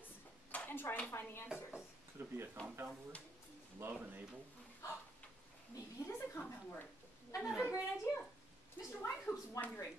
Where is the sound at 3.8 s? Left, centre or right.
Right.